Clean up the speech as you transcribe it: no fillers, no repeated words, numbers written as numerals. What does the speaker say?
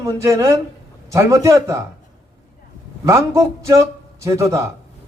문제는 잘못되었다. 망국적 제도다.